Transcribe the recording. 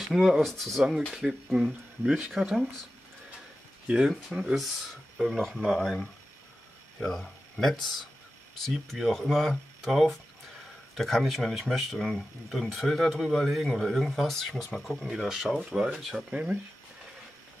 Nur aus zusammengeklebten Milchkartons. Hier hinten ist nochmal ein Netz, Sieb, wie auch immer, drauf. Da kann ich, wenn ich möchte, einen dünnen Filter drüber legen oder irgendwas. Ich muss mal gucken, wie das schaut, weil ich habe nämlich